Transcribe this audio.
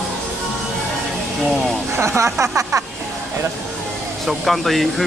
もう食感といい、風